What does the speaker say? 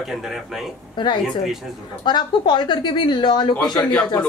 के अंदर है अपना ये। Right sir. और आपको कॉल करके भी लोकेशन लिया जा।